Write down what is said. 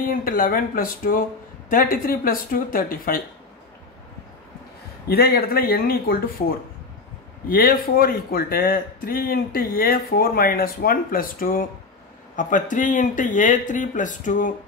Into 11 plus 2, 33 plus 2, 35. இதே இடத்துல n equal to 4, A4 equal to 3 into A4 minus 1 plus 2. அப்போ 3 into A3 plus 2.